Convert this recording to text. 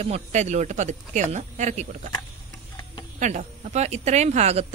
മുട്ട ഇതിലോട്ട് പതുക്കെ ഒന്ന് ഇറക്കി കൊടുക്കാം. കണ്ടോ? അപ്പോൾ ഇത്രയും ഭാഗത്ത്.